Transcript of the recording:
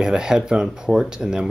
We have a headphone port, and then